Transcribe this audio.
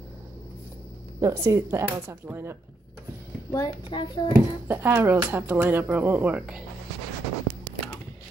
No, see, the arrows have to line up. What have to line up? The arrows have to line up or it won't work.